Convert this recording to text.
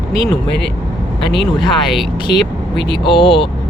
นี่หนูไม่ได้ อันนี้หนูถ่ายคลิปวิดีโอ